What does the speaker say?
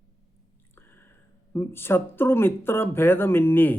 ശത്രുമിത്ര ഭേദമന്യേ.